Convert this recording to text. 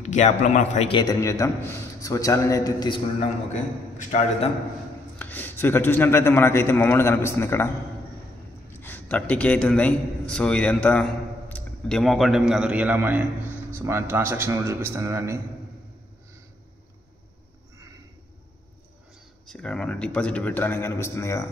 గ్యాప్లో మనం 5K అయితే ఎర్న్ చేద్దాం. సో ఛాలెంజ్ అయితే తీసుకుంటున్నాం. ఓకే, స్టార్ట్ చేద్దాం. సో ఇక్కడ చూసినట్లయితే మనకైతే అమౌంట్ కనిపిస్తుంది, ఇక్కడ 30K అవుతుంది. సో ఇది ఎంత డెమో అకౌంట్ ఏం కాదు, real money. So మన ట్రాన్సాక్షన్ కూడా చూపిస్తాను చూడండి. సో ఇక్కడ మన డిపాజిట్ విత్డ్రా అని కనిపిస్తుంది కదా.